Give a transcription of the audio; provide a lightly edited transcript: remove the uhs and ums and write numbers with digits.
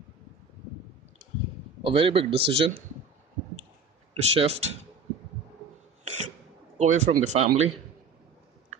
A very big decision to shift away from the family.